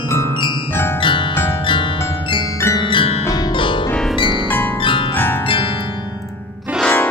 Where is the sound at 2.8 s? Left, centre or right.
Left.